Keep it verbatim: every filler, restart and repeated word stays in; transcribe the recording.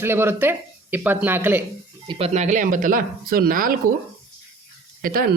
ಬರುತ್ತೆ? ಇಪ್ಪತ್ನಾಲ್ಕಲೆ ಇಪ್ಪತ್ನಾಲ್ಕಲೆ ಎಂಬತ್ತಲ್ಲ. ಸೊ ನಾಲ್ಕು ಆಯಿತಾ?